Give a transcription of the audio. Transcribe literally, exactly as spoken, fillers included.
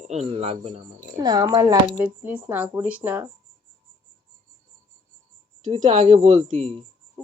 লাগবে না আমার। না, আমার লাগবে, প্লিজ না করিস না। তুই তো আগে বলতি।